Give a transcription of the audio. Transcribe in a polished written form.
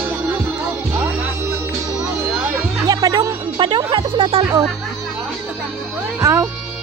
Ya, padong ka to sila talot. Aw.